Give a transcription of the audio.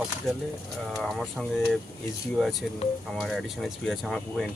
হসপিটালে আমার সঙ্গে এসডিও আছেন, আমার অ্যাডিশনাল এসপি আছে, আমার পুরো।